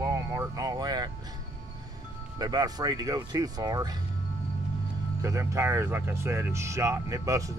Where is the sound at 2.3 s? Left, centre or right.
Centre.